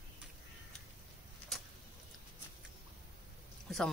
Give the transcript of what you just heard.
Xong.